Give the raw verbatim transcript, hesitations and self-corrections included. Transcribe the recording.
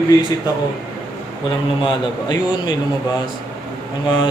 Visit ako. Walang lumalabas. Ayun, may lumabas. Ang